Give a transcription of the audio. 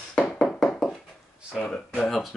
So that helps